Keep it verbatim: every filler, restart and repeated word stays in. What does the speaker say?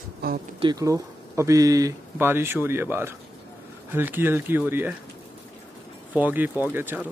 आप देख लो अभी बारिश हो रही है बाहर, हल्की हल्की हो रही है, फॉग ही फॉग है चारों।